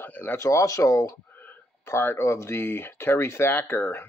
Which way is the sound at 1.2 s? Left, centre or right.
Left.